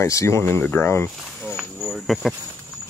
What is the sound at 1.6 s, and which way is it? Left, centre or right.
Cricket, centre.